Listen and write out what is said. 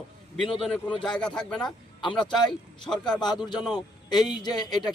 বিনোদনের কোনো জায়গা থাকবে না। আমরা চাই সরকার বাহাদুর যেন এই যে এটা।